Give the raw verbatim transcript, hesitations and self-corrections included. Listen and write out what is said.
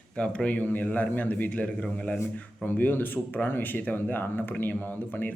அப்புறம் இவங்க எல்லாருமே அந்த வீட்டில் இருக்கிறவங்க எல்லாருமே ரொம்பவே வந்து சூப்பரான விஷயத்த வந்து அன்னபூர்ணி அம்மா வந்து பண்ணியிருக்காங்க.